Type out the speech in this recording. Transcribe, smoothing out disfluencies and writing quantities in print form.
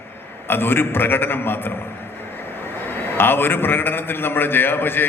അതൊരു പ്രകടനം മാത്രമാണ്. ആ ഒരു പ്രകടനത്തിൽ നമ്മുടെ ജയാപജയ.